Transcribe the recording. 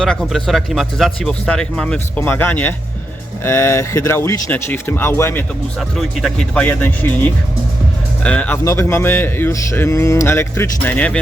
Kompresora klimatyzacji, bo w starych mamy wspomaganie hydrauliczne, czyli w tym AUM-ie to był z A3 taki 2.1 silnik, a w nowych mamy już elektryczne, nie?